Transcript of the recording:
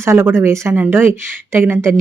మసాలా కూడా వేసానండి. తగినంత.